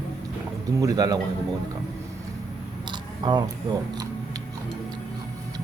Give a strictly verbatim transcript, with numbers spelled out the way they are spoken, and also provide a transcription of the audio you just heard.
눈물이 날라오네, 이거 먹으니까. 아, 매워.